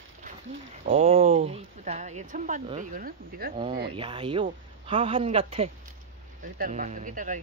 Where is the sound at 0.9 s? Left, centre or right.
Centre.